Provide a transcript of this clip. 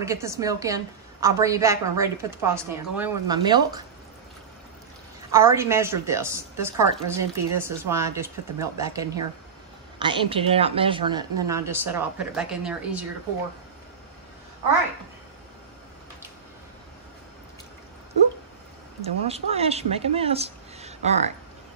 Get this milk in. I'll bring you back when I'm ready to put the pasta in. Go in with my milk. I already measured this. This carton was empty. This is why I just put the milk back in here. I emptied it out measuring it, and then I just said, oh, I'll put it back in there, easier to pour. All right. Ooh, don't want to splash, make a mess. All right.